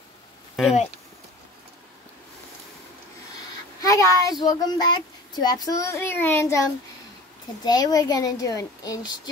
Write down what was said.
Do it. Hi guys, welcome back to Absolutely Random. Today we're gonna do an inch.